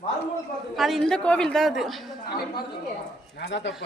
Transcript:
அது இந்த கோவில் தான் அது.